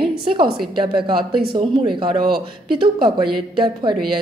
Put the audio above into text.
စစ်ကောင်စီတပ်ဘက်ကသေဆုံးမှုတွေကတော့ ပြည်သူ့ကာကွယ်ရေးတပ်ဖွဲ့တွေရဲ့